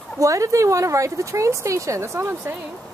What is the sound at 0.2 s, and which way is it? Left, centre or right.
Speech, right.